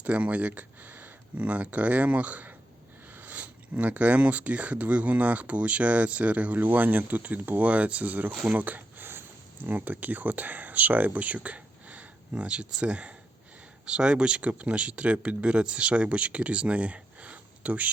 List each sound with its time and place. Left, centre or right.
0.0 s speech: right
6.7 s speech: right
7.6 s speech: right